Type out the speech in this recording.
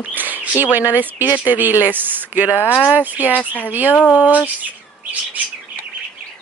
Y bueno, despídete, diles gracias, adiós.